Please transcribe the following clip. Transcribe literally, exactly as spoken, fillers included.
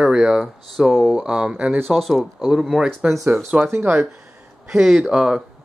Area. So um, and it's also a little more expensive. So I think I paid uh,